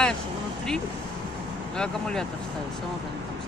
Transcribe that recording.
Внутри аккумулятор ставится, вот они там.